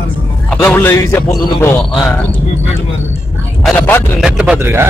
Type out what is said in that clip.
அப்பதான் உள்ள ஈஸியா பூந்து வந்து போவோம். அதில் பார்த்துருக்கேன், நெட்டில் பார்த்துருக்கேன்.